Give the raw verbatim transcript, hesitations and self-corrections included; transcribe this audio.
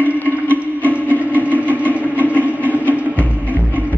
(no speech)